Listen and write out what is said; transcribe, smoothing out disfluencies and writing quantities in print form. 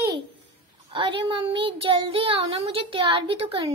अरे मम्मी जल्दी आओ ना, मुझे तैयार भी तो करना।